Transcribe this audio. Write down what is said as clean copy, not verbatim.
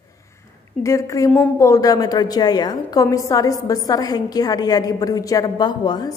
Dirkrimum Polda Metro Jaya, Komisaris Besar Hengki Haryadi berujar bahwa